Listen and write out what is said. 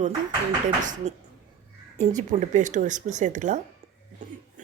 வந்து 2 table spoon இஞ்சி பூண்டு பேஸ்ட்டு ஒரு ஸ்பூன் சேர்த்துக்கலாம்.